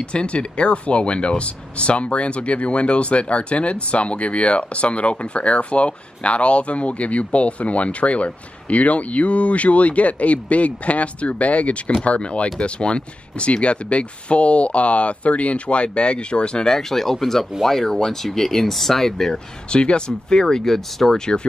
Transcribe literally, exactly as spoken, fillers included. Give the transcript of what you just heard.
Tinted airflow windows. Some brands will give you windows that are tinted, some will give you some that open for airflow. Not all of them will give you both in one trailer. You don't usually get a big pass-through baggage compartment like this one. You see you've got the big full uh, thirty inch wide baggage doors, and it actually opens up wider once you get inside there. So you've got some very good storage here. If you